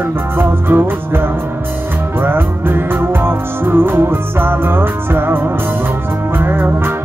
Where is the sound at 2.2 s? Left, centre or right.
Right.